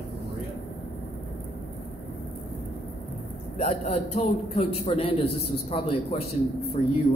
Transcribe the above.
Maria? I told Coach Fernandez this was probably a question for you.